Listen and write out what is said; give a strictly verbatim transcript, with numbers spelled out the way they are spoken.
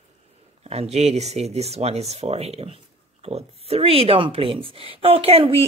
And J D said this one is for him. Got three dumplings. Now, can we